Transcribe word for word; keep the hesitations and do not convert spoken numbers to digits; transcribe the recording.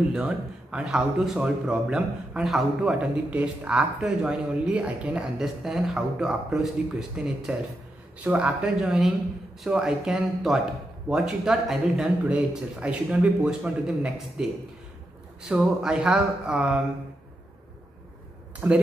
Learn and how to solve problem and how to attend the test. After joining only I can understand how to approach the question itself. So after joining, so I can thought what she thought I will done today itself. I should not be postponed to the next day. So I have um, very.